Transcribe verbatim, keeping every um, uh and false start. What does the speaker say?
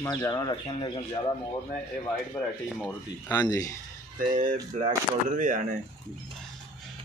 میں جانور رکھے نیں، لیکن زیادہ مور نیں۔ ایہہ وائٹ ورائٹی مور دی۔ ہاں جی۔ تے بلیک شولڈر وی ہے نیں۔